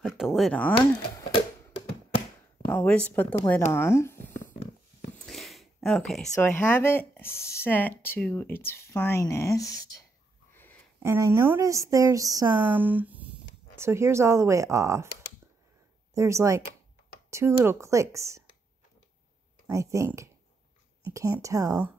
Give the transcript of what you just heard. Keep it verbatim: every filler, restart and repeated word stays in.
Put the lid on. Always put the lid on. Okay, so I have it set to its finest. And I noticed there's some, so here's all the way off. There's like two little clicks, I think. I can't tell.